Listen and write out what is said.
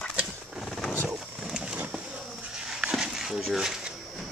So there's your